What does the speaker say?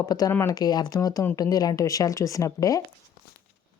గొప్పతనం మనకి అర్థమవుతూ ఉంటుంది ఇలాంటి విషయాలు చూసినప్పుడే.